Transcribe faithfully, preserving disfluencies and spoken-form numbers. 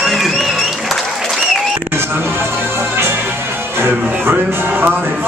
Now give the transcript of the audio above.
Thank you. Everybody.